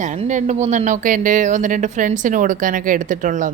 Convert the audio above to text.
ഞാൻ 2-3 എണ്ണമൊക്കെ എന്റെ 1-2 ഫ്രണ്ട്സിന് കൊടുക്കാനൊക്കെ എടുത്തിട്ടുള്ളത്.